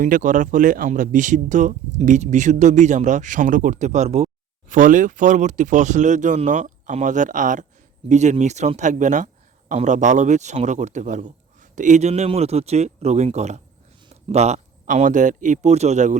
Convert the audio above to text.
রোগিংটা করার ফলে আমরা বিশুদ্ধ বীজ আমরা সংগ্রহ করতে পারবো। ফলে পরবর্তী ফসলের জন্য আমাদের আর বীজের মিশ্রণ থাকবে না, আমরা ভালো বীজ সংগ্রহ করতে পারবো। তো এই জন্যই মূলত হচ্ছে রোগিং করা বা আমাদের এই পরিচর্যাগুলো।